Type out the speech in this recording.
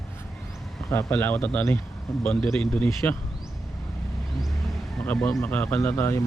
Makapalawat na tani boundary Indonesia. Makakanta tayo.